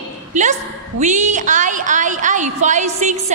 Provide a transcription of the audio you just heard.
Plus VIII 5 6.